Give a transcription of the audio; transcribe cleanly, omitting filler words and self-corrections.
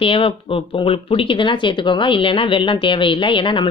உங்களுக்கு பிடிக்குதுன்னா சேர்த்துக்கோங்க, இல்லைன்னா வெல்லம் தேவையில்லை. ஏன்னா நம்மளுக்கு.